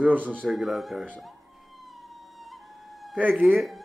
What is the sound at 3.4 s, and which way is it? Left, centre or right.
Speech, centre.